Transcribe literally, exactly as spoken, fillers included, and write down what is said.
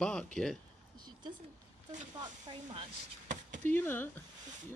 Bark yet? She doesn't doesn't bark very much. Do you not?